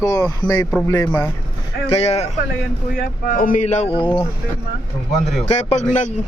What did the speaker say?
Ko may problema. Ay, Kaya pala yan, kuya, pa. Umilaw, oo. Problema. Kaya pag nag